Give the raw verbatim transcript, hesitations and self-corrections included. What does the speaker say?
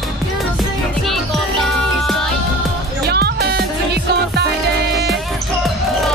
次交代。よんぷん次交代です。